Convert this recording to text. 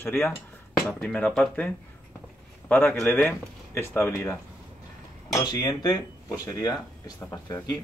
Sería la primera parte para que le dé estabilidad. Lo siguiente pues sería esta parte de aquí.